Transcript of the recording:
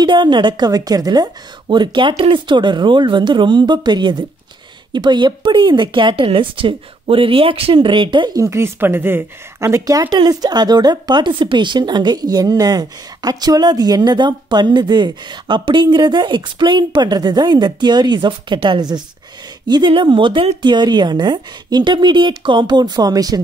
ஸ்பீடாக நடக்க வைக்கிறதுல ஒரு கேட்டலிஸ்டோட ரோல் வந்து ரொம்ப பெரியது. இப்போ எப்படி இந்த கேட்டலிஸ்ட் ஒரு ரியாக்ஷன் ரேட்டை இன்க்ரீஸ் பண்ணுது, அந்த கேட்டலிஸ்ட் அதோட பார்ட்டிசிபேஷன் அங்கே என்ன, ஆக்சுவலாக அது என்ன தான் பண்ணுது அப்படிங்கிறத எக்ஸ்பிளைன் பண்ணுறது தான் இந்த theories of catalysis. இதில் முதல் தியரியான intermediate compound formation.